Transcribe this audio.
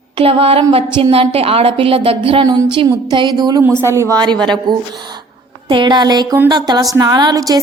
శుక్రవారం వచ్చిందంటే ఆడపిల్ల దగ్గర నుంచి ముత్తైదువులు ముసలి వారి వరకు తేడా లేకుండా తల స్నానాలు చేసి.